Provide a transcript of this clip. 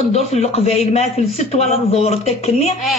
Taqendurt n Leqbayel, ma telsiḍ twalaḍ ḍewret akkenni,